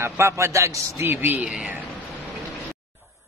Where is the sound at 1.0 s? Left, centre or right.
Right.